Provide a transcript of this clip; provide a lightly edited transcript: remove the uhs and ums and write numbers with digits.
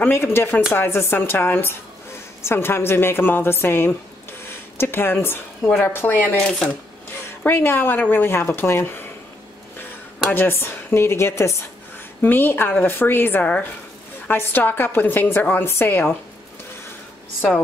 I make them different sizes sometimes. Sometimes we make them all the same. Depends what our plan is. And right now I don't really have a plan. I just need to get this meat out of the freezer. I stock up when things are on sale. So.